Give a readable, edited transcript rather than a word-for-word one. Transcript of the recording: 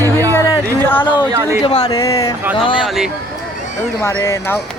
ဒီပေးခဲ့တဲ့လူအားလုံးကျေးဇူးတင်ပါတယ် အခါသမယလေး ကျေးဇူးတင်ပါတယ်နောက်။